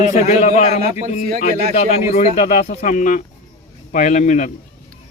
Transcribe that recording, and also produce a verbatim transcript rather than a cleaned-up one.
सभेला बारामतीतून अजितदादा आणि रोहितदादा असा सामना पाहायला मिळणार.